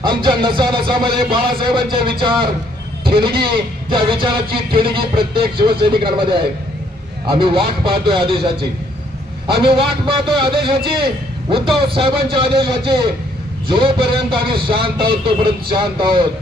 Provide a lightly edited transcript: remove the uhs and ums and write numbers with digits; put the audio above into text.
आमच्या नसानसामध्ये बाळासाहेबांचे विचार ठिणगी, त्या विचाराची ठिणगी प्रत्येक शिवसैनिकांमध्ये आहे. आम्ही वाट पाहतोय आदेशाची, आम्ही वाट पाहतोय आदेशाची, उद्धव साहेबांच्या आदेशाची. जोपर्यंत आम्ही शांत आहोत तोपर्यंत शांत आहोत.